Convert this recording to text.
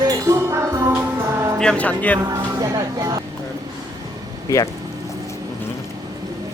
เตรียมฉันเย็น เปียก อื้อหือ